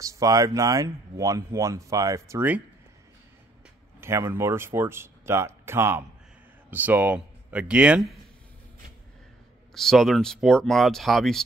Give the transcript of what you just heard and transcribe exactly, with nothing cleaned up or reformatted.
Five nine one one five three, Hammond Motorsports dot com. So again, Southern Sport Mods Hobby.